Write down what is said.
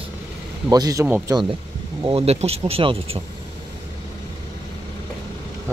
멋이 좀 없죠, 근데? 뭐 근데 푹신푹신하고 좋죠.